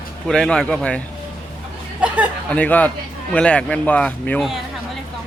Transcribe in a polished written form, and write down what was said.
ผู้ใดน้อยก็ไผ อันนี้ก็มือแรกแม่นบ่มิว แม่นะคะเมื่อเล็กสอง